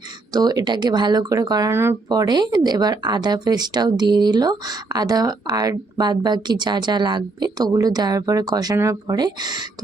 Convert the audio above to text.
তো এটাকে ভালো করে করানোর পরে এবার আদা পেস্টটাও দিয়ে দিল। আদা আর বাদ বাকি যা যা লাগবে তো ওগুলো দেওয়ার পরে কষানোর পরে। তো।